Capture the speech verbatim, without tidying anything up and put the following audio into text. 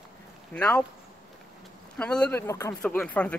Now, I'm a little bit more comfortable in front of the